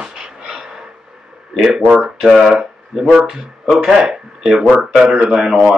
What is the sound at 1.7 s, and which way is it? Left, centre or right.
Speech, centre.